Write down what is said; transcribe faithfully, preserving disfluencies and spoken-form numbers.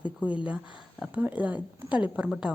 ട്രാഫിക്കും ഇല്ല. അപ്പോൾ തളിപ്പറമ്പ് ടൗൺ.